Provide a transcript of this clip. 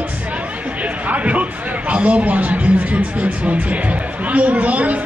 I cook steaks. I love watching dudes cook steaks on TikTok. Little gloves.